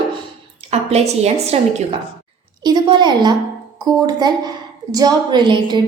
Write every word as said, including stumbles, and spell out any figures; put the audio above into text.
Apply ചെയ്യാൻ ശ്രമിക്കുക. ഇതുപോലെയുള്ള കൂടുതൽ ജോബ് റിലേറ്റഡ്.